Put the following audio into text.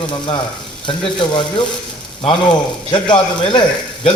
ನನ್ನ ಖಂಡಿತವಾಗಿಯೂ ನಾನು ಗೆದ್ದಾದ ಮೇಲೆ.